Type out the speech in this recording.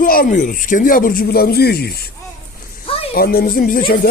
Almıyoruz. Kendi abur cuburlarımızı yiyeceğiz. Annemizin bize çanta.